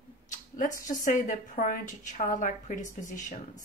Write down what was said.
Let's just say they're prone to childlike predispositions.